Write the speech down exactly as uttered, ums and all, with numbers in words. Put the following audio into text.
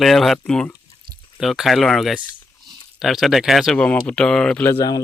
এয়া ভাত মোৰ, তো খাই লওঁ আৰু গাইছ। তাৰপিছত দেখাই আছোঁ, ব্ৰহ্মপুত্ৰৰ এইফালে যাওঁ।